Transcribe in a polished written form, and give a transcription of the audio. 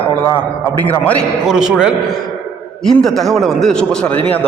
அவ்வளோதான் அப்படிங்கிற மாதிரி ஒரு சூழல். இந்த தகவலை வந்து சூப்பர் ஸ்டார் ரஜினிகாந்த்.